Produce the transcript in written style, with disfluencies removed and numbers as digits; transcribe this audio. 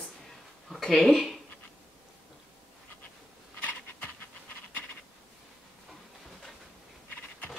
Okay.